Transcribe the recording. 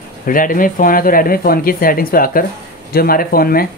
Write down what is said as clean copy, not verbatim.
Redmi phone है तो Redmi phone की सेटिंग्स पर आकर जो हमारे फ़ोन में।